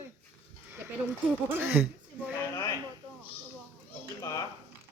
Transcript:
อย่าไปลงครัว กินบ่